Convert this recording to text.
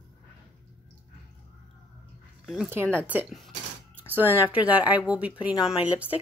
Okay, and that's it. So then after that, I will be putting on my lipstick.